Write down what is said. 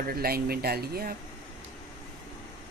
Line में डालिए आप।